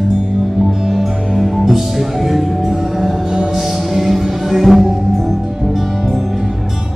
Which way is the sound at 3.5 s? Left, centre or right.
Centre.